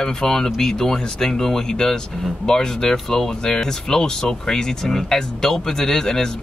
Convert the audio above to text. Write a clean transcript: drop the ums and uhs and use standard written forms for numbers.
Having fun on the beat, doing his thing, doing what he does. Bars is there, flow is there. His flow is so crazy to me. As dope as it is and as